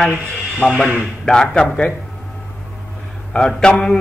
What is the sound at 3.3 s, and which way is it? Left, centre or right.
Speech, centre.